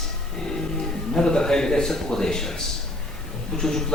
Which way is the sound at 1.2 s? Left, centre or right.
Left.